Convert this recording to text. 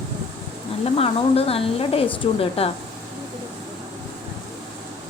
നല്ല മണമുണ്ട്, നല്ല ടേസ്റ്റും ഉണ്ട് കേട്ടോ.